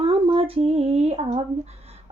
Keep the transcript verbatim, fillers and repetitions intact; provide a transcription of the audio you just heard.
રામજી આવ્યા.